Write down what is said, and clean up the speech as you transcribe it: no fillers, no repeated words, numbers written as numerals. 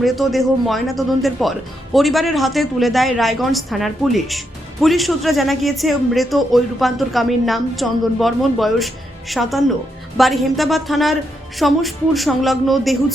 মৃতদেহ ময়নাতদন্তের পর পরিবারের হাতে তুলে দেয় রায়গঞ্জ থানার পুলিশ। পুলিশ সূত্রে জানা গিয়েছে, মৃত ওই রূপান্তরকামীর নাম চন্দন বর্মন, বয়স 57, বাড়ি হেমতাবাদ থানার সমসপুর সংলগ্ন।